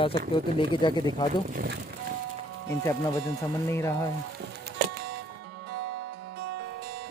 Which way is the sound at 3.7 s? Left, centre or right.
Centre.